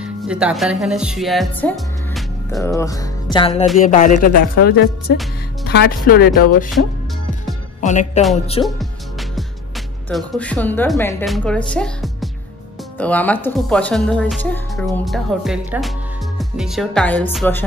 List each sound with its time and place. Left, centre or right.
0.0 s speech: centre; by 6.7 s left
7.8 s speech: left
8.6 s speech: centre
10.0 s a woman's voice: centre